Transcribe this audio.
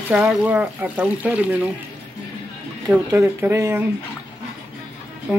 Esa agua hasta un término que ustedes crean.